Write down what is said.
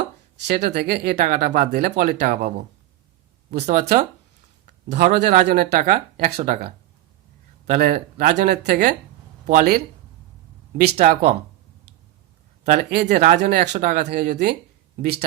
সেটা থেকে এ টাকাটা বাদ দিলে পলির টাকা পাবো। বুঝতে পারছো? ধরো যে রাজনের টাকা 100 টাকা, তাহলে রাজনের থেকে পলির 20 টাকা কম। তাহলে এই যে রাজনের 100 টাকা থেকে যদি 20